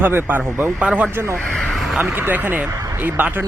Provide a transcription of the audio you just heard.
পার হবো এবং পার হওয়ার জন্য আমি কিন্তু এখানে এই বাটনে।